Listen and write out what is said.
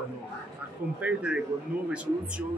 A competere con nuove soluzioni.